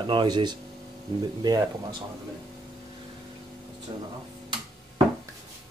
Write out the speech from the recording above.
Noise is my AirPod mat's on at the minute. Let's turn that off.